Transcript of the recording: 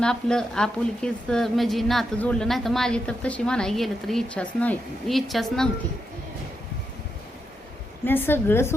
आपलं आपुलकीच म्हणजे नातं जोडलं. नाही तर माझी तर तशी म्हणाय गेलं तर इच्छाच नाही, इच्छाच नव्हती. मी सगळं.